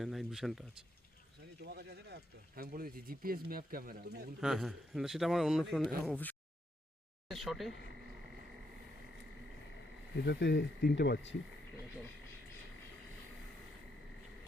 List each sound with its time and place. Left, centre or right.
0.0 s a man's voice: centre
1.6 s speech: right
4.4 s a man's voice: centre
7.3 s a sound: centre
10.2 s speech: left